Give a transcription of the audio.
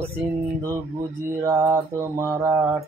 Sindhu Gujarat Maratha.